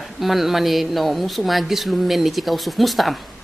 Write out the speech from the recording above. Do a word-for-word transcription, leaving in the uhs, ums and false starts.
Man ma ne non, musuma gis lu mel ni ci kaw suuf, musta am.